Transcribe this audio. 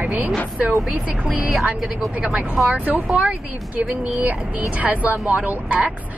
So basically, I'm gonna go pick up my car. So far, they've given me the Tesla Model X.